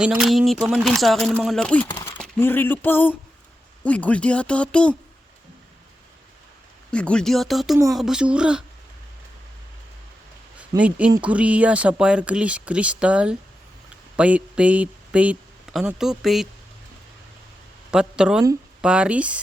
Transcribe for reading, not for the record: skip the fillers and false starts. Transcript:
May nanghihingi pa man din sa akin ng mga laro. Uy, may relo pa oh. Uy, gold yata to. Uy, gold yata to mga kabasura. Made in Korea, Sapphire Crystal. Pay, ano to? Pay, Patron, Paris.